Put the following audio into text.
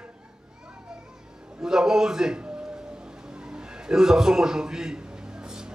Nous avons osé. Et nous en sommes aujourd'hui.